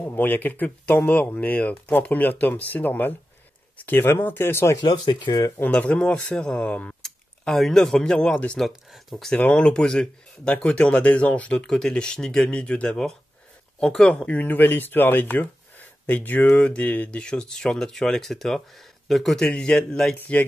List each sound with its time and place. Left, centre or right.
0.1 s speech: left
4.8 s speech: left
5.7 s speech: centre
7.0 s speech: centre
9.4 s speech: centre
20.2 s speech: left